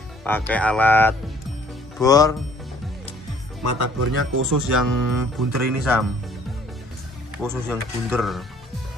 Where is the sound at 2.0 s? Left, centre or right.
Centre.